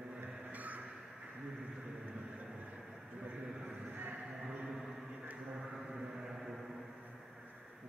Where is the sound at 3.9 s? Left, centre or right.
Right.